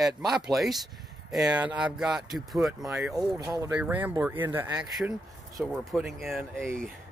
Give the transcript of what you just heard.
At my place, and I've got to put my old Holiday Rambler into action. So we're putting in a